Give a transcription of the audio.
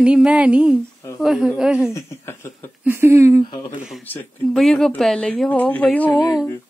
नहीं, मैं नहीं। ओए होए, ओए होए। भैया का पहले ये हो, भाई हो।